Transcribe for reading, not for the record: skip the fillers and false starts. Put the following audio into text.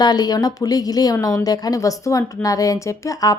ఏమన్నా పులి గిలి ఏమన్నా ఉందే కానీ వస్తువు అంటున్నారే అని చెప్పి ఆ.